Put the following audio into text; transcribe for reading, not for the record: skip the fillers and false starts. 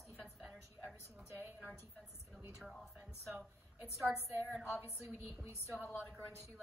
Defensive energy every single day, and our defense is going to lead to our offense. So it starts there, and obviously we still have a lot of growing to do.